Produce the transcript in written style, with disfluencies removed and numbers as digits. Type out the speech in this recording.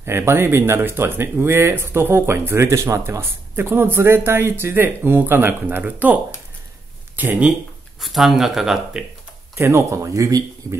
バネ指になる人はですね、上、外方向にずれてしまってます。で、このずれた位置で動かなくなると、手に負担がかかって、手のこの指で